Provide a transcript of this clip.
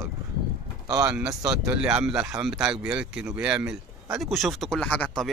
طبعا الناس تقعد تقول لي يا عم ده الحمام بتاعك بيركن وبيعمل، اديكوا شفتوا كل حاجة الطبيعة.